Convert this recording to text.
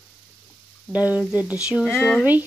Now the shoes, Rory.